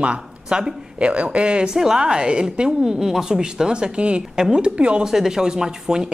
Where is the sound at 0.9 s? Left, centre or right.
Right.